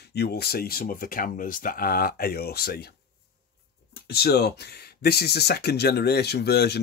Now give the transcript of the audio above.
You will see some of the cameras that are Aoocci. So this is the second generation version.